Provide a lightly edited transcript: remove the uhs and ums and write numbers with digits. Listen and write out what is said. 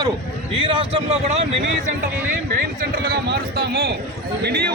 ఈ రాష్ట్రంలో కూడా మినీ సెంటర్ని మెయిన్ సెంటర్లుగా మారుస్తాము. మినీ.